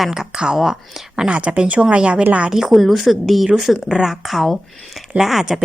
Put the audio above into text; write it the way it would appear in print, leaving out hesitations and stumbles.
กันกับเขาอ่ะมันอาจจะเป็นช่วงระยะเวลาที่คุณรู้สึกดีรู้สึกรักเขา และอาจจะ